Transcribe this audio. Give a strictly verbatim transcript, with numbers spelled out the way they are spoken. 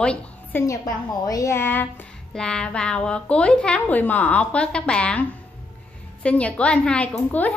Sinh nhật bà muội là vào cuối tháng mười một á các bạn. Sinh nhật của anh hai cũng cuối.